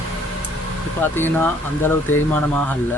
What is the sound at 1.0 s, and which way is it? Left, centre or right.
Speech, centre.